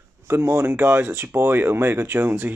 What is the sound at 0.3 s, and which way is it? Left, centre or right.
Speech, right.